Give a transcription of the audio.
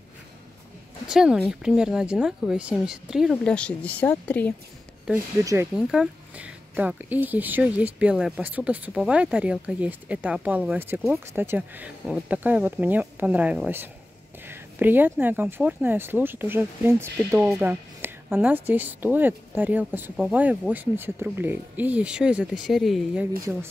Цены у них примерно одинаковые, 73 рубля, 63, то есть бюджетненько. Так, и еще есть белая посуда, суповая тарелка есть. Это опаловое стекло, кстати, вот такая вот мне понравилась. Приятная, комфортная, служит уже, в принципе, долго. Она здесь стоит, тарелка суповая, 80 рублей. И еще из этой серии я видела